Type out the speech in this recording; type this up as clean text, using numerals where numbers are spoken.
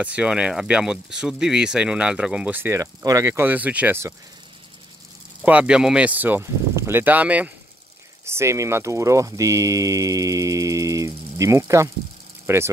Abbiamo suddivisa in un'altra compostiera. Ora, che cosa è successo? Qua abbiamo messo letame semi maturo di mucca, preso.